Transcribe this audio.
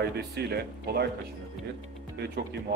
Ailesiyle kolay taşınabilir ve çok iyi.